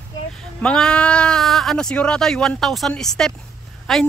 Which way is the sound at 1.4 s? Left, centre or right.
Centre.